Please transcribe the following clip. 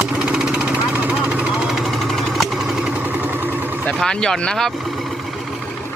สายพานหย่อนนะครับ